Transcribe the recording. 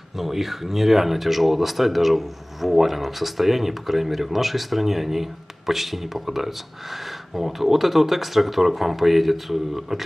Ну, их нереально тяжело достать, даже в уваленном состоянии, по крайней мере в нашей стране они почти не попадаются. Вот это вот экстра, которая к вам поедет,